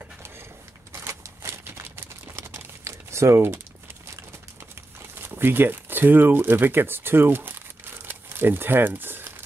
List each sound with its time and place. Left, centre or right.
0.9 s a sound: right
1.8 s crumpling: right
3.3 s speech: right
5.2 s speech: right